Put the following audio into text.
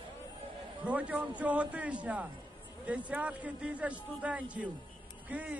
Протягом цього тижня десятки тисяч студентів в Києві.